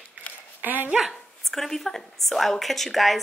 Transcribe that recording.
And yeah, it's gonna be fun. So I will catch you guys.